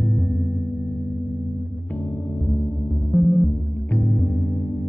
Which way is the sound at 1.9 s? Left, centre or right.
Left.